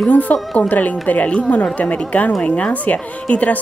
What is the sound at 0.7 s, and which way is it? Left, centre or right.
A woman's voice, left.